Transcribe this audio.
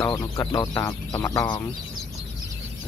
ដោតនោះគាត់ដោតតាមតែម្ដង។